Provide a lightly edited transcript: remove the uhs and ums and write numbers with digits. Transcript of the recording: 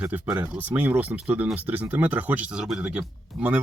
Вперед. От з моїм ростом 193 см хочеться зробити таке маневр.